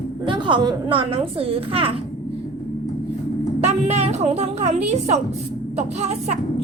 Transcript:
เรื่องของหนอนหนังสือค่ะ ตำนานของทองคำที่ตกทอด